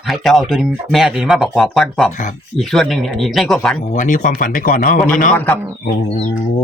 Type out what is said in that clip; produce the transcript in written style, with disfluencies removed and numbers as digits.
ให้เจ้าเอาตัวนี้แม่ตัวนี้มาประกอบกันพร้อม ครับ อีกส่วนหนึ่งนี่อันนี้ในความฝัน โอ้อันนี้ความฝันไปก่อนเนาะวันนี้เนาะ ครับ โอ้